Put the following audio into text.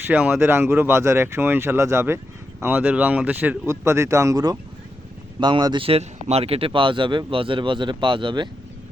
আমাদের আঙ্গুরও বাজারে একসময় ইনশাল্লাহ যাবে। আমাদের বাংলাদেশের উৎপাদিত আঙ্গুরও বাংলাদেশের মার্কেটে পাওয়া যাবে, বাজারে বাজারে পাওয়া যাবে।